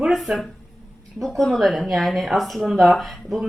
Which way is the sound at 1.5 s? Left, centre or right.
Centre.